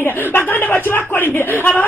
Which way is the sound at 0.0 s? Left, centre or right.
Left.